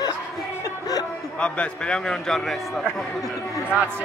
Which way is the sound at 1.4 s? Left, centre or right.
Centre.